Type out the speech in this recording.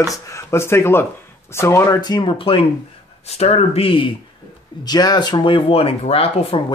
Let's take a look. So on our team, we're playing Starter B, Jazz from Wave 1, and Grapple from